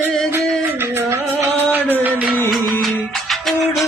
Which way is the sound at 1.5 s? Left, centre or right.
Right.